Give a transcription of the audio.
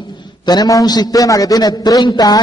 Tenemos un sistema que tiene 30